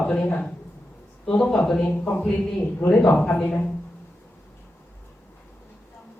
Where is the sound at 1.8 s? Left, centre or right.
Left.